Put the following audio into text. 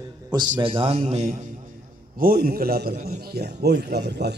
उस मैदान में वो इनकलाब बर्पा किया, वो इनकलाब बर्पा।